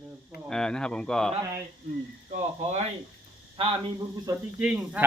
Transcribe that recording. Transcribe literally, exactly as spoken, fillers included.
เออนะครับผมก็ อืมก็ขอให้ถ้ามีบุญกุศลจริงๆถ้า